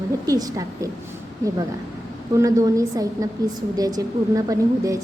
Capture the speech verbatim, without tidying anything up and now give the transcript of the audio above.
Piece टाकते. हे बघा, पूर्ण दोन्ही साईडनं पीस होऊ द्यायचे, पूर्णपणे होऊ द्यायचे.